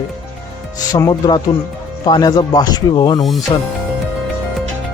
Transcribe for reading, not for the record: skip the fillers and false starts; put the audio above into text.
समुद्रातून पाण्याचं बाष्पीभवन होऊनसन.